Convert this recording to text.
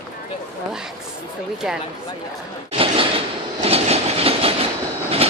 Relax. It's the weekend. So yeah.